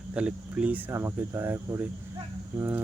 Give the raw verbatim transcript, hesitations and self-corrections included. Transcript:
তাহলে প্লিজ আমাকে দয়া করে।